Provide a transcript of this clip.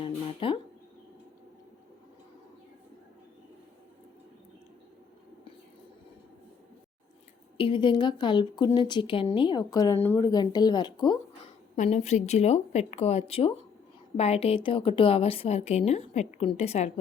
అన్నమాట. ఈ విధంగా కలుపుకున్న చికెన్ని ఒక 2-3 గంటల వరకు మనం ఫ్రిడ్జ్లో పెట్టుకోవచ్చు. బయట అయితే ఒక 2 అవర్స్ వరకైనా పెట్టుకుంటే సరిపోతుంది.